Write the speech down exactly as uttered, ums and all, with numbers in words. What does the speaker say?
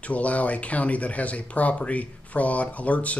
to allow a county that has a property fraud alert system.